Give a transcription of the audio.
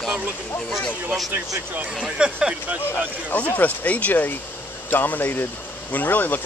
Dominant. There was no question. I was impressed. AJ dominated when really looked.